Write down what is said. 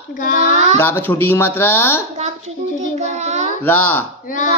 गा। गा पे छोटी की मात्रा। गा पे छोटी की मात्रा। रा।